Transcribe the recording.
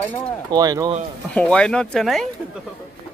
Why no? Why not છે નહીં?